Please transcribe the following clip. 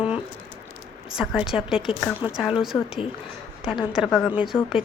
सकाळची आपली एक एक कामं चालूच होती. त्यानंतर बघा मी झोपेत.